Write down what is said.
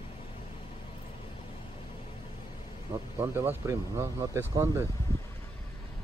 No, ¿dónde vas, primo? No, no te escondes.